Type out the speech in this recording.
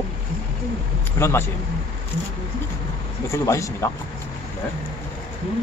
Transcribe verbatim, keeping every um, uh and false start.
그런 맛이에요. 근데 그래도 맛있습니다. 네.